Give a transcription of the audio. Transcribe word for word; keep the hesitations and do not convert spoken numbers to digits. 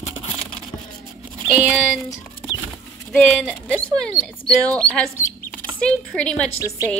And then this one, its bill has stayed pretty much the same.